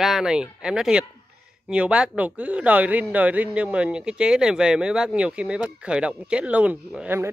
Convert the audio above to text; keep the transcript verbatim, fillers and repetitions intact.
Ga này em nói thiệt, nhiều bác đồ cứ đòi rin đòi rin, nhưng mà những cái chế này về mấy bác nhiều khi mấy bác khởi động chết luôn. Em nói.